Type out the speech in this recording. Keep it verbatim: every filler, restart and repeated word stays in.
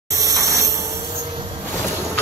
(no speech)